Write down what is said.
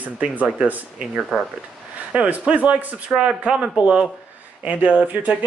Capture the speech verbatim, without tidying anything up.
And things like this in your carpet. Anyways, please like, subscribe, comment below, and uh, if you're a technician,